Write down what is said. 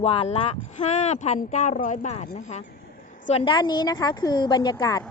วาละ 5,900 บาทนะคะ ส่วนด้านนี้นะคะคือบรรยากาศ